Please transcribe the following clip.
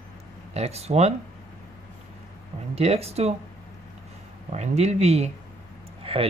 X1 وعندي X2 وعندي ال B. حلو.